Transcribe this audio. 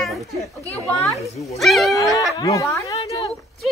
Okay, 1, 2, 1, 2, 3.